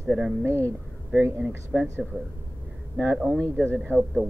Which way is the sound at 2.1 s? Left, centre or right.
Right.